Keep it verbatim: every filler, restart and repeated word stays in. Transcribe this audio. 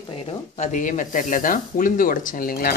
பயிரும் அதே மெத்தடில் தான் உளுந்து உடைச்சேன் இல்லைங்களா.